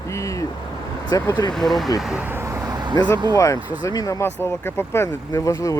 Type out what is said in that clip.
І це потрібно робити. Не забуваємо, що заміна масла в АКПП неважливо.